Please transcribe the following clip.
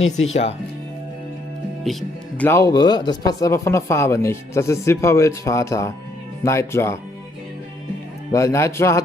Nicht sicher. Ich glaube, das passt aber von der Farbe nicht. Das ist Zipporwhells Vater, Nightjar. Weil Nightjar hat